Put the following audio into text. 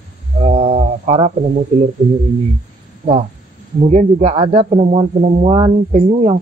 para penemu telur penyu ini. Nah, kemudian juga ada penemuan-penemuan penyu yang